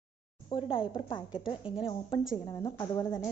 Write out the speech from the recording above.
ഒരു diaper packet എങ്ങനെ open ചെയ്യണമെന്നും അതുപോലെ തന്നെ.